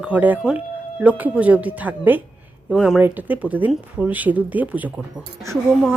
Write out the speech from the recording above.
ঘরে এখন লক্ষ্মী পুজো অবধি থাকবে এবং আমরা এটাতে প্রতিদিন ফুল সিঁদুর দিয়ে পুজো করব। শুভ।